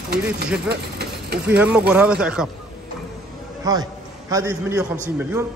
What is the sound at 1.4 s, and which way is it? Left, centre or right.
A man's voice, centre.